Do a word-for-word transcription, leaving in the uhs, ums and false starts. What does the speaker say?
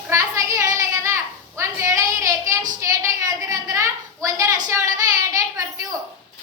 Cross ಆಗಿ ಎಳೆಯಲಾಗ್ಯದ. ಒಂದ್ ವೇಳೆ ಈ ರೇಖೆಯನ್ನು ಸ್ಟ್ರೇಟ್ ಆಗಿ ಎಳೆದಿರಂದ್ರ ಒಂದೇ ರಾಶಿ ಒಳಗ ಎರಡೆರಡು ಬರ್ತೀವು.